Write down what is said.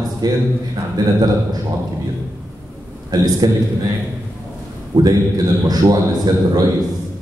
الإسكان إحنا عندنا ثلاث مشروعات كبيرة. الإسكان الاجتماعي، وده يمكن المشروع اللي سيادة الرئيس.